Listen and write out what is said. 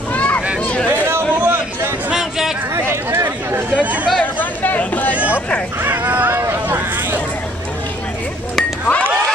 Come on, Jack. Got your back. Okay.